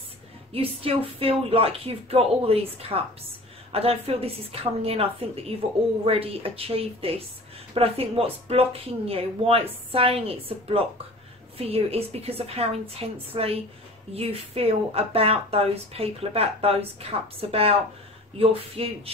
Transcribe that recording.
You still feel like you've got all these cups. I don't feel this is coming in. I think that you've already achieved this. But I think what's blocking you, why it's saying it's a block for you, is because of how intensely you feel about those people, about those cups, about your future.